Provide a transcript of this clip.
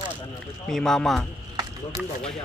Mie Mama.